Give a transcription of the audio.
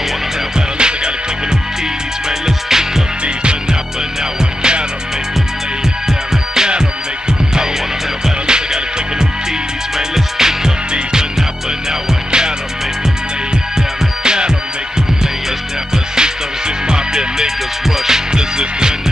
Wanna have a I gotta click with them keys, man. Let's pick up these. But now I gotta make them lay it down. I gotta make them. I don't wanna have a I gotta click with them keys, man. Let's pick up these. But now I gotta make them lay it down. I gotta make them lay it down. But 636 Mafia niggas rush. This is the.